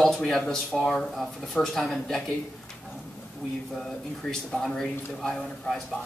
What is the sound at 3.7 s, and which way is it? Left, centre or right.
Speech, centre.